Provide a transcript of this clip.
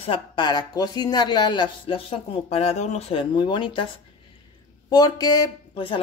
Para cocinarla, las usan como para adorno, se ven muy bonitas. Porque pues a lo